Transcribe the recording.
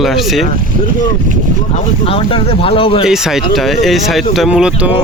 আসছি। এই সাইডটা মূলত।